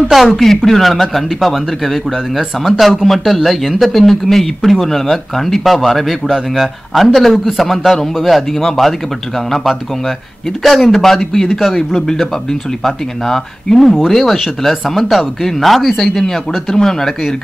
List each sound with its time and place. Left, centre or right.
0.4 s speech: centre
6.2 s speech: centre
6.6 s speech: centre
10.6 s speech: centre